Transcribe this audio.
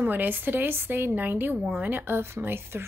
Amores, today's day 91 of my